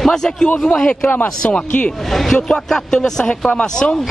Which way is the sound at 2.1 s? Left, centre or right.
Centre.